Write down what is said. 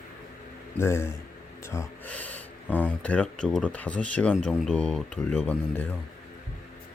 네, 자, 대략적으로 5시간 정도 돌려봤는데요.